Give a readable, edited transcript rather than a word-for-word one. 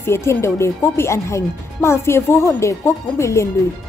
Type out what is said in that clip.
Phía Thiên Đấu Đế quốc bị ăn hành, mà phía Vũ Hồn Đế quốc cũng bị liên lụy.